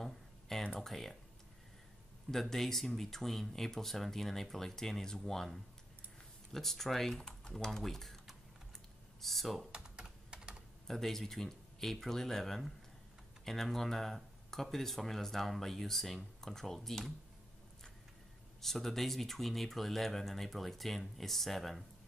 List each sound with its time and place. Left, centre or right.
0.0 s a sound: centre
0.7 s speech: centre
2.5 s speech: centre
9.2 s speech: centre
9.7 s computer keyboard: centre
10.9 s speech: centre
18.6 s speech: centre